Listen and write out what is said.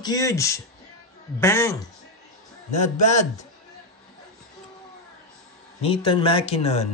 Huge. Bang. Not bad. Nathan MacKinnon.